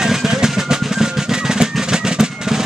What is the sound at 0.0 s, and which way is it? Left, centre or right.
Music, centre.